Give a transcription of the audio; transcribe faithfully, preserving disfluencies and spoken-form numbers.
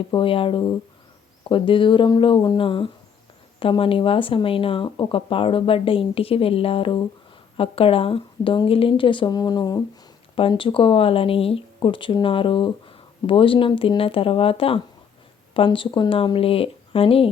పోయాడు. కొద్ది దూరంలో ఉన్న తమ నివాసమైన ఒక పాడుబడ్డ ఇంటికి వెళ్ళారు. అక్కడ దొంగిలించిన సొమ్మును పంచుకోవాలని కూర్చున్నారు. భోజనం తిన్న తర్వాత పంచుకుందాంలే అని.